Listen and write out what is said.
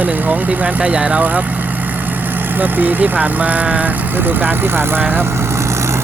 หนึ่งของทีมงานชายใหญ่เราครับ เมื่อปีที่ผ่านมาฤดูกาลที่ผ่านมาครับ